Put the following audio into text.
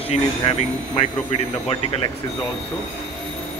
Machine is having microfeed in the vertical axis also.